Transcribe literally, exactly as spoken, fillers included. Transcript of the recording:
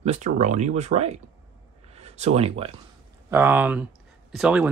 Mister Roney was right. So anyway, um, it's only when